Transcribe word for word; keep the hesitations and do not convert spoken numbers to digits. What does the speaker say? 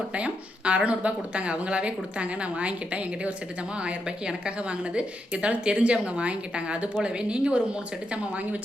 ஒரு டைம் அறநூறுபா கொடுத்தாங்க, அவங்களாவே கொடுத்தாங்க, நான் வாங்கிக்கிட்டேன். என்கிட்ட ஒரு செட்டு ஜாமான் ஆயிரம் ரூபாய்க்கு எனக்காக வாங்கினது, இருந்தாலும் தெரிஞ்சு அவங்க வாங்கிக்கிட்டாங்க. அது போலவே நீங்கள் ஒரு மூணு செட்டு ஜாமான் வாங்கி வச்சு.